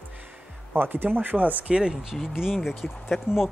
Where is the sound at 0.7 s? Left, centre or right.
Right.